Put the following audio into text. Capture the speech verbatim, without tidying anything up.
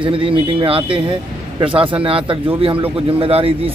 समिति मीटिंग में आते हैं। प्रशासन ने आज तक जो भी हम लोग को जिम्मेदारी दी।